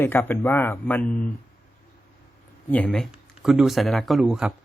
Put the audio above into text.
เลยกลายเป็นว่ามัน เนี่ยเห็นไหมคุณดูสัญลักษณ์ก็รู้ครับ